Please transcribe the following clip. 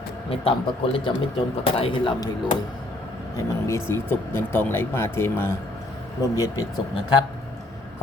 ไม่ต่ำประคนและจะไม่จนกว่าใครให้ร่ำให้รวย ให้มั่งมีสีสุขเงินทองไหลมาเทมา ร่มเย็นเป็นสุขนะครับ